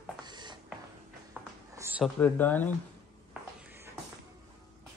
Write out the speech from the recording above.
Separate dining.